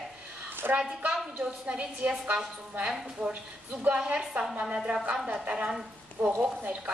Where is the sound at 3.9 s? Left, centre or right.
Right.